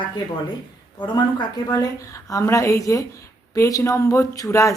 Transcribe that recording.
কাকে বলে? পরমাণু কাকে বলে? আমরা এই যে পেজ নম্বর 84।